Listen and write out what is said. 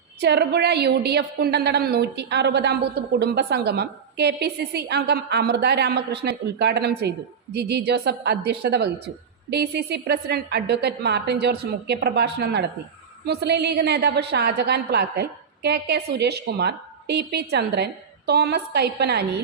Cherupuzha UDF Kundanthadam 160-ാം booth കുടുംബസംഗമം KPCC അംഗം അമൃത രാമകൃഷ്ണൻ ഉദ്ഘാടനം ചെയ്തു. ജിജി ജോസഫ് അധ്യക്ഷത വഹിച്ചു. DCC president advocate Martin George മുഖ്യപ്രഭാഷണം നടത്തി. മുസ്ലിം ലീഗ് നേതാവ് Shah Jahan Plakkal, K K Suresh Kumar, T P ചന്ദ്രൻ, തോമസ് കൈപ്പനാനിയിൽ.